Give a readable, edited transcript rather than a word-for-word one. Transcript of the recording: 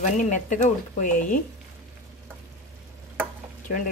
ఇవన్నీ మెత్తగా ఉడికిపోయాయి చూడండి.